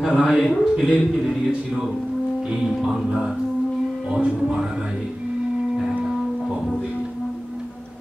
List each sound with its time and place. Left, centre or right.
0.1 s speech: centre
4.1 s speech: centre